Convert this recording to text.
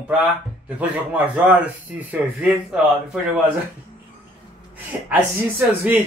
Comprar, depois de algumas horas assistindo seus vídeos. Ó, depois de algumas horas assistindo seus vídeos.